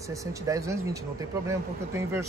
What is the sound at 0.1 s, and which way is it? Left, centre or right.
A man's voice, centre.